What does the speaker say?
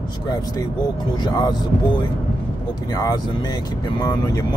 Scrap, stay woke, close your eyes as a boy. Open your eyes as a man, keep your mind on your money.